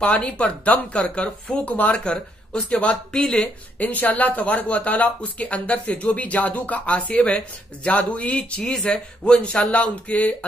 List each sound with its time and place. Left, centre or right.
0.0 s speech: left
3.7 s speech: left
8.5 s speech: centre
8.8 s speech: left